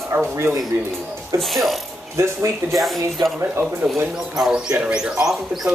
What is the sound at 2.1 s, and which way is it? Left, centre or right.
Speech, right.